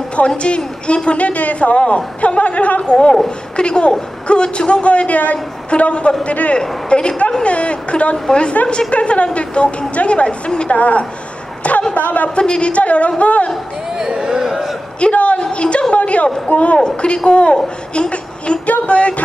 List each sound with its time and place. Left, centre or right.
0.4 s a woman's voice: left
2.8 s a woman's voice: left
10.7 s a woman's voice: left
11.9 s a sound: left
12.4 s a woman's voice: left
13.9 s a sound: centre
15.0 s a man's voice: left
16.8 s a woman's voice: left